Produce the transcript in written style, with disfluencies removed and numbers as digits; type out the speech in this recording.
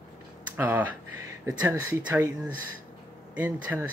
The Tennessee Titans in Tennessee.